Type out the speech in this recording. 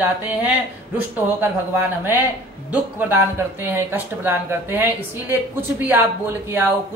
जाते हैं। रुष्ट होकर भगवान हमें दुख प्रदान करते हैं, कष्ट प्रदान करते हैं। इसीलिए कुछ भी आप बोल के आओ,